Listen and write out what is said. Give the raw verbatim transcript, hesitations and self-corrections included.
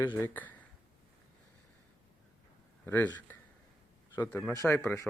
Рижик. Рижик. Що ти, мишей прийшов?